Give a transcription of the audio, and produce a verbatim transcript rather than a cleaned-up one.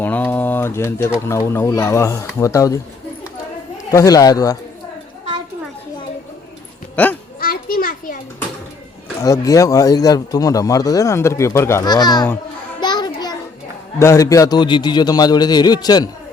ભણો જેન તે કોક નવું નવું લાવા બતાવજે. કશી લાયા તું આ? આરતી માસી આલી. હે? આરતી માસી આલી. હવે ગેમ એક દાડ તું મને રમાડતો છે ને, અંદર પેપર કાઢવાનું. દસ રૂપિયાનું. દસ રૂપિયા તું જીતી ગયો તો મારા જોડે રહ્યું જ છે ને.